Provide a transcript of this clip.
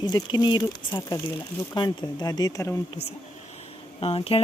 ಇದಕ್ಕೆ ನೀರು ಸಾಕಾಗಲಿಲ್ಲ, ಅದು ಕಾಣ್ತದೆ, ಅದೇ ಥರ ಉಂಟು ಸಹ. ಕೆಳ.